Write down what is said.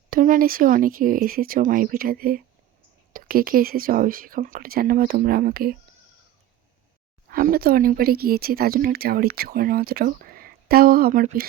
তোমরা নিশ্চয়ই অনেকে এসেছো মাইভিটাতে, তো কে কে এসেছো অবশ্যই কমেন্ট করে জানাবা তোমরা আমাকে। আমরা তো অনেকবারই গিয়েছি, তার জন্য আর যাওয়ার ইচ্ছে করে না অতটাও, তাও আমার।